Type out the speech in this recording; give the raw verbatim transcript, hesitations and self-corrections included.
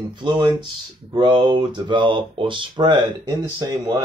Influence, grow, develop, or spread in the same way.